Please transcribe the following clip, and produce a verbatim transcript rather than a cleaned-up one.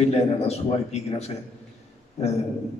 Quella era la sua epigrafe eh,